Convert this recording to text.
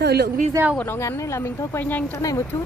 Thời lượng video của nó ngắn nên là mình thôi quay nhanh chỗ này một chút.